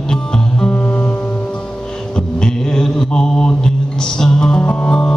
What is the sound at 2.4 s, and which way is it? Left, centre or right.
Music, centre.